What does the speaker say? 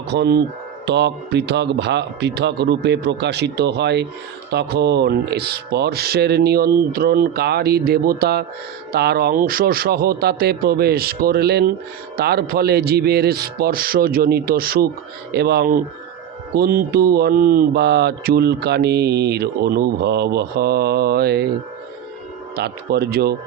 যখন ত্বক পৃথক পৃথক রূপে প্রকাশিত হয়, তখন স্পর্শের নিয়ন্ত্রণকারী দেবতা তার অংশসহ তাতে প্রবেশ করলেন। তার ফলে জীবের স্পর্শজনিত সুখ এবং কুন্তুয়ন বা চুলকানির অনুভব হয়। তাৎপর্য।